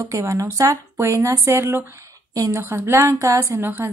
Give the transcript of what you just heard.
Que van a usar. Pueden hacerlo en hojas blancas, en hojas.